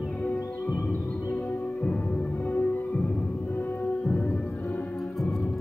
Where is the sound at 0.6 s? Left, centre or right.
Left.